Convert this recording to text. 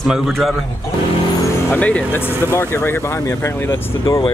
My Uber driver. I made it. This is the market right here behind me. Apparently that's the doorway.